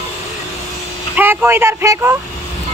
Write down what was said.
फेंको इधर फेंको।